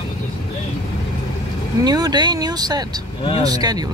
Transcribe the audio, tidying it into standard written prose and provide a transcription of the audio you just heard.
New day, new set, new schedule.